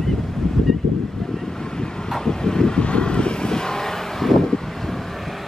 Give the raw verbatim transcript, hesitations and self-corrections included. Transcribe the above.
(no speech)